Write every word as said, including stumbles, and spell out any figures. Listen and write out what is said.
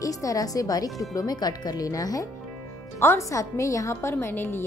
इस तरह से बारीक टुकड़ों में कट कर लेना है। और साथ में यहाँ पर मैंने लिया।